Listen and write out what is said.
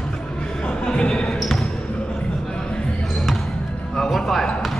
1-5.